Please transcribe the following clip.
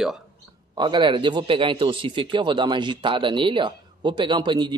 Ó. Ó, galera, eu vou pegar então o Cif aqui, ó, vou dar uma agitada nele, ó. Vou pegar um paninho de